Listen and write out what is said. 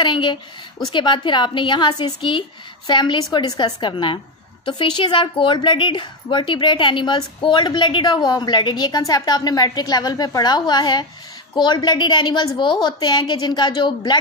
करेंगे। उसके बाद फिर आपने यहाँ से इसकी फैमिलीज़ को डिस्कस करना है। तो fishes are cold blooded vertebrate animals. Cold blooded और वार्म ब्लडेड, ये कंसेप्ट आपने मैट्रिक लेवल पे पढ़ा हुआ है। Cold blooded animals वो होते हैं कि जिनका जो ब्लड